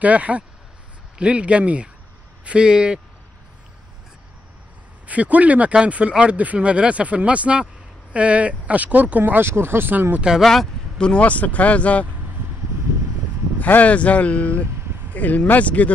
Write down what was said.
متاحة للجميع في كل مكان، في الأرض، في المدرسة، في المصنع. أشكركم وأشكر حسن المتابعة. بنوثق هذا المسجد.